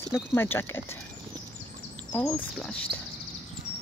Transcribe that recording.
Look at my jacket. All splashed.